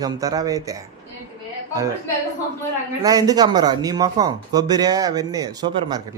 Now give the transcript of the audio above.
అమ్ముతారా అవి అయితే? నా ఎందుకు అమ్మరా? నీ ముఖం కొబ్బరి అవన్నీ సూపర్ మార్కెట్.